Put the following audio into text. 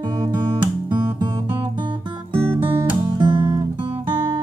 (no speech)